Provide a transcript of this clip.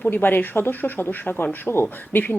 পরিবারের সদস্য সদস্যগণ সহ বিভিন্ন।